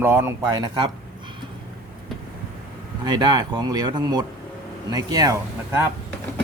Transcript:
ร้อนลงไปนะครับ ให้ได้ของเหลวทั้งหมดในแก้วนะครับ